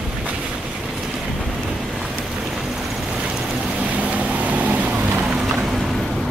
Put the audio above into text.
(no speech)